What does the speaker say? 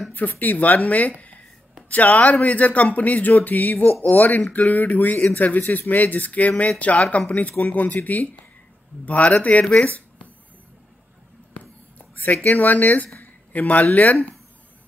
51 में चार major companies जो थी वो और इंक्लूड हुई इन सर्विसेज में, जिसके में चार कंपनीज कौन कौन सी थी? Bharat Airways, second one is Himalayan.